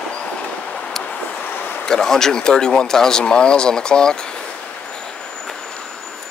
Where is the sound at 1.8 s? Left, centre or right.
Centre.